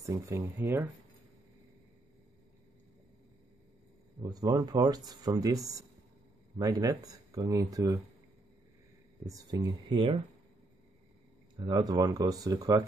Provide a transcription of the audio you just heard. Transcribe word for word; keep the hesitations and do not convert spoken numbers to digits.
Same thing here. With one part from this magnet going into this thing here, and the other one goes to the coaxial.